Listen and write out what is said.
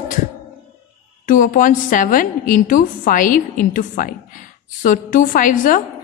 2 upon 7 into 5 into 5. So 2 fives are